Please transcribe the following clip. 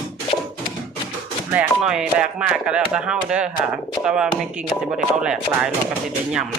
แหลกหน่อยแหลกมากก็แล้วแต่เฮาเด้อค่ะ แต่ว่าแม่กิ่งก็สิบ่ได้เอาแหลกหลายหรอกก็สิได้ยำ